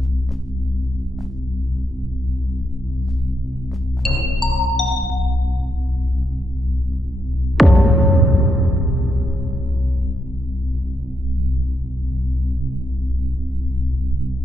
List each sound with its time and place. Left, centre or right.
4.0 s music: centre
7.5 s music: centre